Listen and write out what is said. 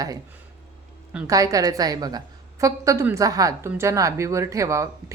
आहे. काय करायचं आहे बघा, फक्त तुमचा हात तुमच्या नाभीवर ठेवा.